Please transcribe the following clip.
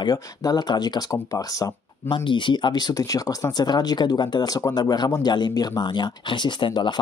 Dalla tragica scomparsa. Manghisi ha vissuto in circostanze tragiche durante la Seconda Guerra Mondiale in Birmania, resistendo alla fame.